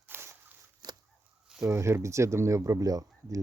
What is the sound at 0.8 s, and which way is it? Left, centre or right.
Fowl, right.